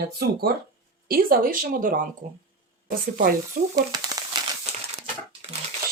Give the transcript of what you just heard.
Цукор і залишимо до ранку. Посипаю цукор.